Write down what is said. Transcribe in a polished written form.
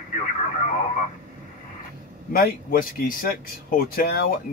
Mike Whiskey 6 Hotel.